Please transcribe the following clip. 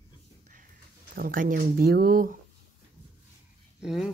Ito ang kanyang view.